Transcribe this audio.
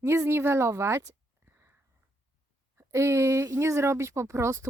Nie zniwelować i nie zrobić po prostu.